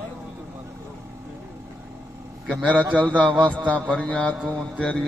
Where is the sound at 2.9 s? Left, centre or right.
Right.